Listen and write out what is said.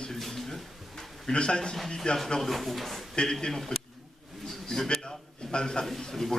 Vive, une sensibilité à fleur de peau, telle était notre Tinou, une belle âme dispensatrice de bonheur.